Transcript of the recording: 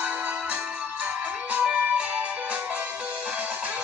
(no speech)